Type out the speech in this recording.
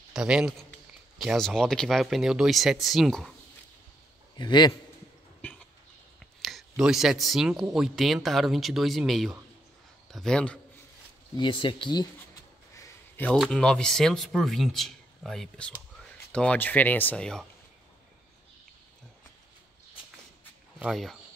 Tá vendo? Que é as rodas que vai o pneu 275. Quer ver? 275, 80, aro 22,5. Tá vendo? E esse aqui é o 900 por 20. Aí, pessoal. Então, ó, a diferença aí, ó. Aí, ó.